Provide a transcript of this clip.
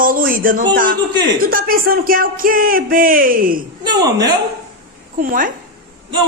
Poluída, não tá? Poluída o quê? Tu tá pensando que é o quê, B? Não é um anel? Como é? Não.